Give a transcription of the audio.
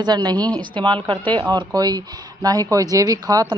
नहीं इस्तेमाल करते और कोई ना ही कोई जैविक खाद।